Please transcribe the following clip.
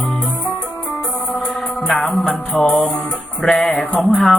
น้ำมันทองแร่ของเฮา